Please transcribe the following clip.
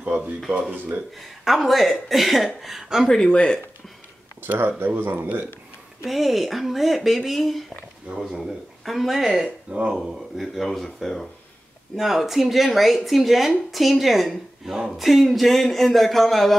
Do you call this lit? I'm lit. I'm pretty lit. So how, that wasn't lit. Babe, I'm lit, baby. That wasn't lit. I'm lit. No, that was a fail. No, Team Jen, right? Team Jen? Team Jen. No. Team Jen in the comment.